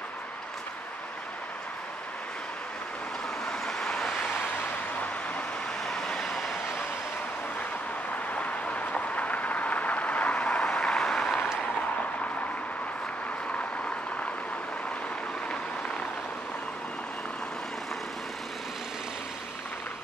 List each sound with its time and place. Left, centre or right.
3.4 s vehicle: centre
5.9 s vehicle: centre
8.3 s vehicle: left; by 11.4 s centre